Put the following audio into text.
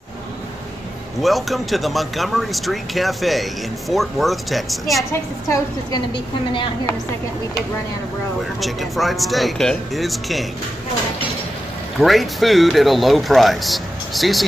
Welcome to the Montgomery Street Cafe in Fort Worth, Texas. Yeah, Texas Toast is going to be coming out here in a second. We did run out of rolls. Where chicken fried steak is king. Great food at a low price. CC.